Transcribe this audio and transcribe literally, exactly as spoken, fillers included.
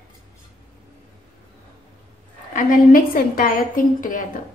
And I'll mix entire thing together.